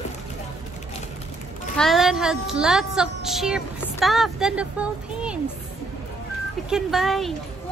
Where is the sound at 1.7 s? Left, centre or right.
Centre.